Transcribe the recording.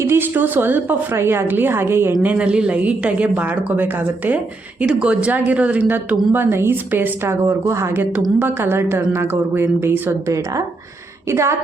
ಇದಿಷ್ಟು ಸ್ವಲ್ಪ ಫ್ರೈ ಆಗಲಿ, ಹಾಗೆ ಎಣ್ಣೆಯಲ್ಲಿ ಲೈಟಾಗಿ ಬಾಡ್ಕೋಬೇಕಾಗುತ್ತೆ. ಇದು ಗೊಜ್ಜಾಗಿರೋದ್ರಿಂದ ತುಂಬ ನೈಸ್ ಪೇಸ್ಟ್ ಆಗೋವರೆಗೂ, ಹಾಗೆ ತುಂಬ ಕಲರ್ ಟರ್ನ್ ಆಗೋವರೆಗೂ ಏನು ಬೇಯಿಸೋದು ಬೇಡ. ಇದಾದ.